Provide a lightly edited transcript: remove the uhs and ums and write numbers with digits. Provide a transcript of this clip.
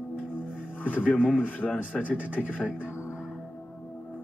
It'll be a moment for the anesthetic to take effect.